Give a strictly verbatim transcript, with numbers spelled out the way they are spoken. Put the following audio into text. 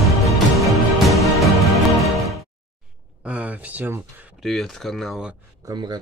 А, всем привет с канала Камрад.